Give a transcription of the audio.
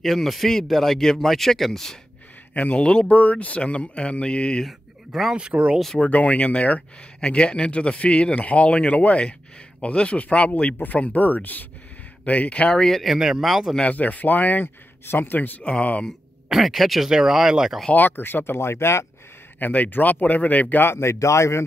In the feed that I give my chickens. And the little birds and the ground squirrels were going in there and getting into the feed and hauling it away. Well, this was probably from birds. They carry it in their mouth, and as they're flying, something catches their eye, like a hawk or something like that, and they drop whatever they've got and they dive